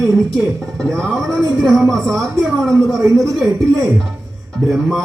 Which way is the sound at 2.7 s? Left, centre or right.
Right.